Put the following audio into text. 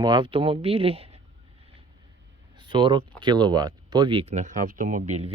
Автомобілі 40 кВт. По вікнах автомобіль.